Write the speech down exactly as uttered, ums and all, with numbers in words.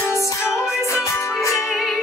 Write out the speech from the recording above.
The stories that we made.